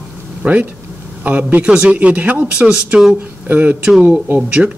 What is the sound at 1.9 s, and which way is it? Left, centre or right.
Speech, right.